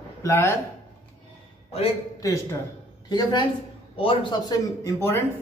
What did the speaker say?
Plier और एक tester. ठीक है फ्रेंड्स, और सबसे इम्पोर्टेंट।